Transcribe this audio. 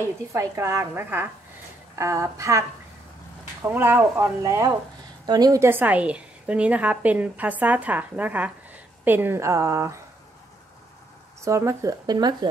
อยู่ที่ไฟกลางนะคะ ผัก ของเราอ่อนแล้ว ตอนนี้อุจะใส่ตัวนี้นะคะเป็นพาสต้านะคะเป็น ซอสมะเขือเป็นมะเขือ